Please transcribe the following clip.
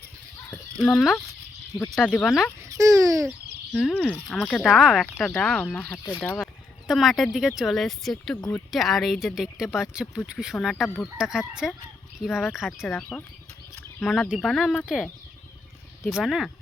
মাম্মা ভুট্টা দিবা না? আমাকে দাও, একটা দাও, আমার হাতে দাও। তো মাঠের দিকে চলে এসেছি একটু ঘুরতে। আর এই যে দেখতে পাচ্ছ পুচকু সোনাটা ভুট্টা খাচ্ছে, কিভাবে খাচ্ছে দেখো। মনা দিবা না আমাকে? দিবা না?